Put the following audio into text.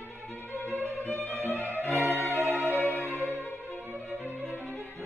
(no speech)